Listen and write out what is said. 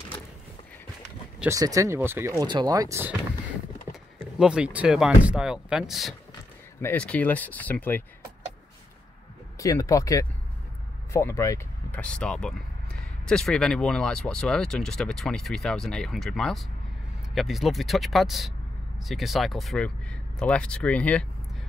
Just sit in, you've also got your auto lights, lovely turbine style vents, and it is keyless, so simply key in the pocket, foot on the brake, and press the start button. It is free of any warning lights whatsoever. It's done just over 23,800 miles. You have these lovely touch pads, so you can cycle through the left screen here.